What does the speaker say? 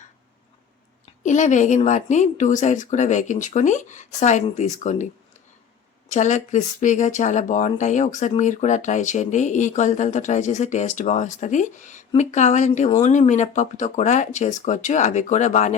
ఇలా వేగిన వాటిని టూ సైడ్స్ కూడా వేగించుకొని సైడ్ని తీసుకోండి. చాలా క్రిస్పీగా చాలా బాగుంటాయి. ఒకసారి మీరు కూడా ట్రై చేయండి. ఈ కొలతలతో ట్రై చేసే టేస్ట్ బాగా వస్తుంది. మీకు కావాలంటే ఓన్లీ మినప్పప్పుతో కూడా చేసుకోవచ్చు, అవి కూడా బాగానే.